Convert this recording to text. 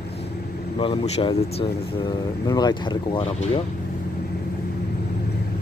Lmucahadat, melmi ɣa yetḥerrek uɣerrabu-ya.